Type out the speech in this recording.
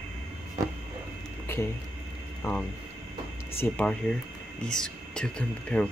Okay, see a bar here. These two can be paired.